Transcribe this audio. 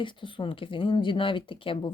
Стосунків. Іноді навіть таке буває.